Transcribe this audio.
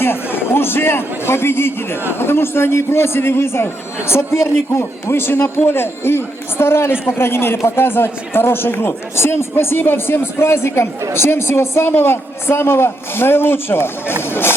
Уже победители, потому что они бросили вызов сопернику, вышли на поле и старались, по крайней мере, показывать хорошую игру. Всем спасибо, всем с праздником, всем всего самого-самого наилучшего.